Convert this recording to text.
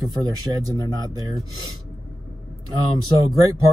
For their sheds and they're not there. So great part.